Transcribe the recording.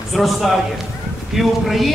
Зростає. І Україна.